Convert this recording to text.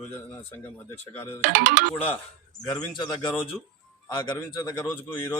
యువజన సంఘం అధ్యక్ష కార్యదర్శి కూడా గర్వించదగ్గ రోజు. ఆ గర్వించదగ్గ రోజుకు ఈరోజు.